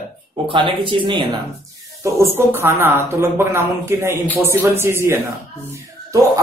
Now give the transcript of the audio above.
वो खाने की चीज नहीं है ना, तो उसको खाना तो लगभग नामुमकिन है, इम्पॉसिबल चीज ही है ना। तो।